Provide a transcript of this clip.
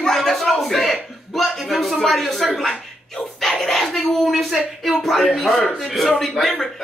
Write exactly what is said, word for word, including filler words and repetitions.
Right, that's what I'm saying. But if it was somebody in your circle, like, you faggot ass nigga, what would said, it would probably it be something totally like, different.